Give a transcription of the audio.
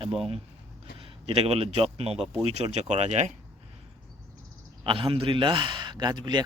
এবং যেটাকে বলে যত্ন বা পরিচর্যা করা যায়। আলহামদুলিল্লাহ গাছগুলি।